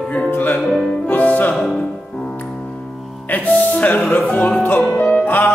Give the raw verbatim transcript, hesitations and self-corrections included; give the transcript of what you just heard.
Hűtlen hozzád, egyszerre voltam.